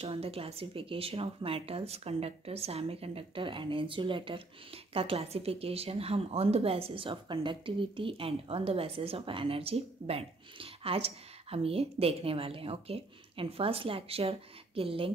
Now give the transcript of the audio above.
On the classification of metals, conductor, semiconductor and insulator का classification हम on the basis of conductivity and on the basis of energy band आज हम ये देखने वाले हैं। Okay, and first lecture की link.